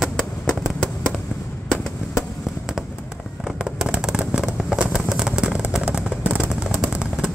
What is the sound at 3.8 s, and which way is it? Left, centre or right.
Vehicle, centre.